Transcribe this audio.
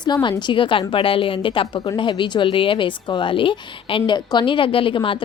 లో మంచిగా కనపడాలి అంటే తప్పకుండా హెవీ జ్యువెలరీయే వేసుకోవాలి. అండ్ కొన్ని దగ్గరకి మాత్రం.